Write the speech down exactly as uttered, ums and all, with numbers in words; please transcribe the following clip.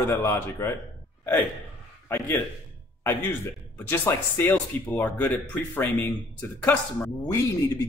That logic, right? Hey, I get it. I've used it. But just like salespeople are good at pre-framing to the customer, we need to be